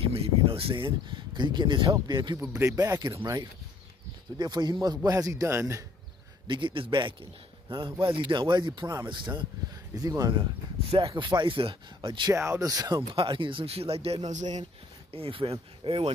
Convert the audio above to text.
Maybe, you know what I'm saying? Because he's getting his help there, and people, they backing him, right? So therefore, he must, what has he done to get this backing? Huh? What has he done? What has he promised, huh? Is he going to sacrifice a child or somebody or some shit like that, you know what I'm saying? Hey, fam, everyone.